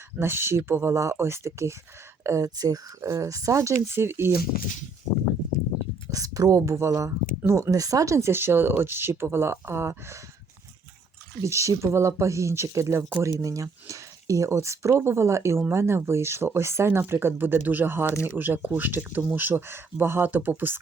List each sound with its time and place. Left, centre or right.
0.2 s speech: right
6.1 s speech: right
11.4 s speech: right
18.0 s speech: left
18.3 s speech: right